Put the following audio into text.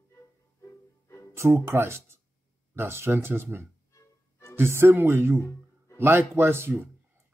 Through Christ that strengthens me. The same way you, likewise you.